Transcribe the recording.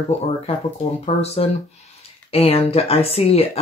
Or a Capricorn person. And I see